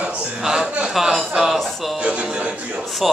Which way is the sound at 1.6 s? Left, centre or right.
Centre.